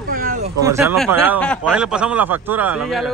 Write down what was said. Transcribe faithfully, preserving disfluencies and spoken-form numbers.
Pagado. Comercial no pagado. Por ahí le pasamos la factura. Sí, ya.